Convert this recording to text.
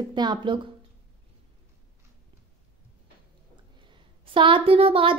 सकते हैं आप लोग। 7 दिनों बाद।